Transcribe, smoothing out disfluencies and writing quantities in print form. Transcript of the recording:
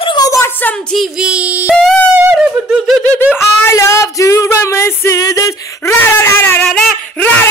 I'm gonna go watch some TV. I love to run with scissors.